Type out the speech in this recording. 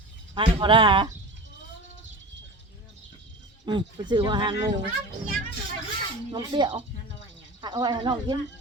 มาพอได้ ไปซื้ออาหารหมู นมเปรี้ยว เอาไว้ให้น้องกิน.